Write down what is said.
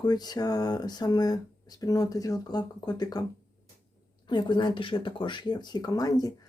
Саме спільнота Лавка котика. Як ви знаєте, що я також є в цій команді.